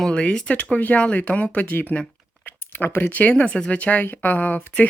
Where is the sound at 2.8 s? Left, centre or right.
Left.